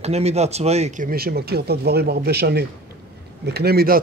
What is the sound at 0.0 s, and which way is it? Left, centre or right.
Speech, right.